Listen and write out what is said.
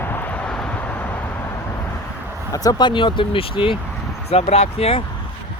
A co pani o tym myśli? Zabraknie?